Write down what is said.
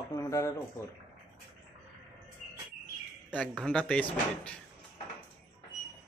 কিলোমিটারের উপর। 1 ঘন্টা 23 মিনিট।